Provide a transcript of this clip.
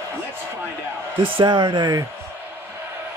Let's find out. This Saturday.